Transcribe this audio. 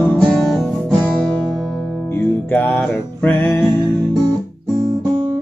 You got a friend.